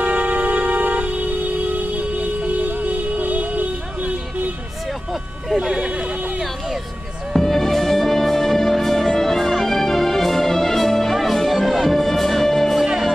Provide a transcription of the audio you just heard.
Mamma mia, che pressione!